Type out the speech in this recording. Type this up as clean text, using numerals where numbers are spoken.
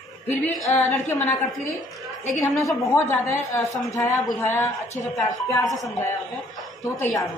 फिर भी लड़की मना करती रही, लेकिन हमने उसे बहुत ज़्यादा समझाया बुझाया, अच्छे से प्यार से समझाया उसे, तो वो तैयार हो।